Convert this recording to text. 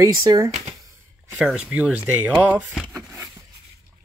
Racer, Ferris Bueller's Day Off.